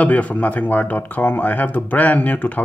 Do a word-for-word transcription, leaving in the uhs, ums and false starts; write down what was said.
Here from nothing wired dot com. I have the brand new two thousand.